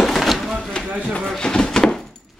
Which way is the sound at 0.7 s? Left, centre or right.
Centre.